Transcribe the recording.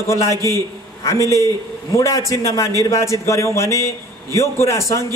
को लागि हामीले मुडा चिन्हमा निर्वाचित गर्यौं भने यो कुरा।